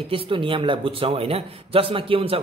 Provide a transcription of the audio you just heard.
त्यस्तो नियमलाई बुझ्छौँ हैन, जसमा के हुन्छ।